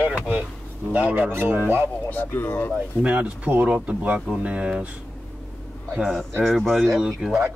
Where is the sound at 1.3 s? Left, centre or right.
Right.